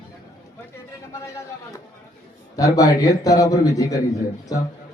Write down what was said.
તાર બાયડીએ જ તારા પર વિધિ કરી છે. ચાલ.